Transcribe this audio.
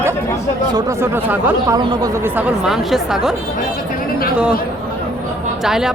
ছোট ছোট ছাগল, পালন উপযোগী ছাগল, মাংসের ছাগল। তো চাইলে।